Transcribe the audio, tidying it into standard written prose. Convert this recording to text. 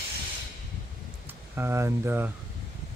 And